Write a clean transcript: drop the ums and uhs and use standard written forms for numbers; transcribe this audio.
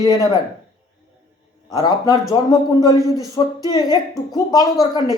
নেবেন। আর আপনার জন্মকুণ্ডলী যদি সত্যি একটু খুব ভালো দরকার নেই।